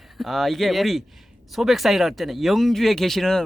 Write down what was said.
아, 이게 예. 우리 소백산이라고 했잖아요. 영주에 계시는.